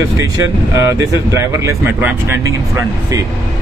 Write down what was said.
Station, this is driverless metro. I'm standing in front, see.